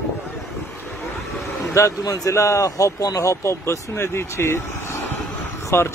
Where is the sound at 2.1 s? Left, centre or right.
Left.